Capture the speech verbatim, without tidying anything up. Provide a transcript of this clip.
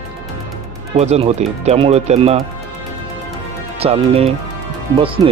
वजन होते. त्यामुळे त्यांना चालणे, बसणे.